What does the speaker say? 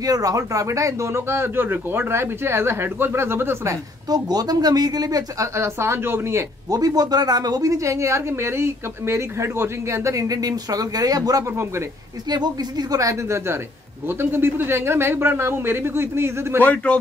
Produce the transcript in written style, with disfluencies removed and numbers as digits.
और राहुल द्रविड़ है, इन दोनों का जो रिकॉर्ड रहा है पीछे as a head coach बड़ा जबरदस्त रहा है। तो गौतम गंभीर के लिए भी आसान जॉब नहीं है, वो भी बहुत बड़ा नाम है, वो भी नहीं चाहेंगे यार कि मेरी हेड कोचिंग के अंदर Indian team struggle करे या बुरा परफॉर्म करे, इसलिए वो किसी चीज को राय नहीं देना चाह रहे। गौतम गंभीर भी तो जाएंगे ना, मैं भी बड़ा नाम हूँ, मेरी भी कोई इतनी इज्जत, कोई।